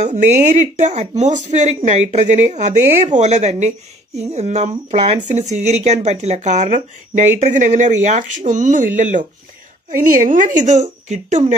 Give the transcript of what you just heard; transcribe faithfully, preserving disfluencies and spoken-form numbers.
നേരിട്ട് അറ്റ്മോസ്ഫിയറിക് നൈട്രജനെ അതേപോലെ തന്നെ പ്ലാന്റ്സിന് സ്വീകരിക്കാൻ പറ്റില്ല. കാരണം നൈട്രജൻ അങ്ങനെ റിയാക്ഷൻ ഒന്നുമില്ലല്ലോ. ഇനി എങ്ങനെ ഇത് കിട്ടും?